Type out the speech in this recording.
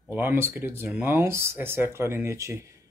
Olá, meus queridos irmãos, essa é a clarinete